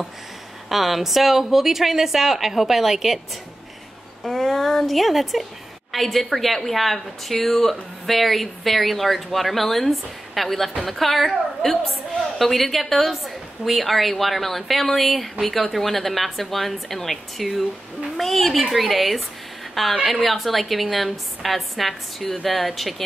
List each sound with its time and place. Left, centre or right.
0.7 s a woman's voice: centre
4.2 s a woman's voice: centre